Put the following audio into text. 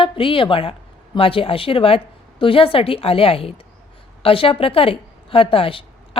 प्रिय बाळा, माझे आशीर्वाद तुझ्यासाठी आले आहेत. अशा प्रकारे हताश.